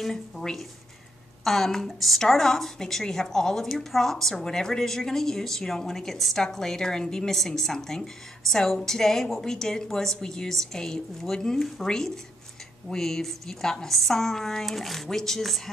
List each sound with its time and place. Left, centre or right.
0.0 s a woman's voice: centre